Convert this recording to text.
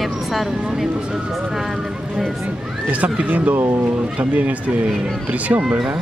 Me acusaron, ¿no? Me acusó el fiscal, el juez. Están pidiendo también prisión, ¿verdad?